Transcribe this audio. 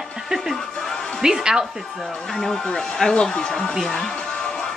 These outfits though. I know, for real. I love these outfits. Yeah.